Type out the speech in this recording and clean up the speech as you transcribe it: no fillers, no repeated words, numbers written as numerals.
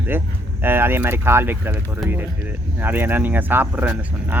அதே மாதிரி கால் வைக்கிறதுக்கு ஒரு இருக்குது. அதே என்ன நீங்கள் சாப்பிட்றேன்னு சொன்னால்.